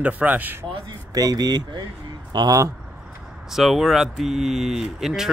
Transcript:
Fresh, baby. Uh-huh. So we're at the